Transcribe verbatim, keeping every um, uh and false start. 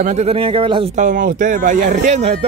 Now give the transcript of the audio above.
Realmente tenían que haberla asustado más a ustedes, vaya riendo.